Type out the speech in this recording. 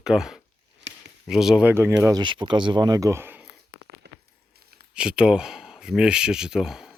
Brzozowego, nieraz już pokazywanego, czy to w mieście, czy to